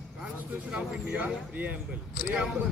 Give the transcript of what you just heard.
Constitution of India. Preamble. Preamble.